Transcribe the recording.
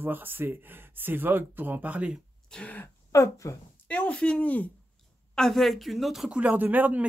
Voir ces Vogue pour en parler. Hop. Et on finit avec une autre couleur de merde, mais